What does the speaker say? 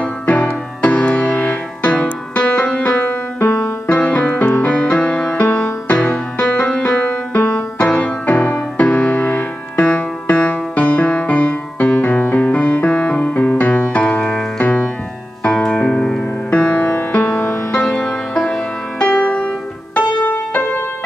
(no speech)